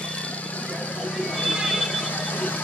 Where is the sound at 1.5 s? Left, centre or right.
Centre.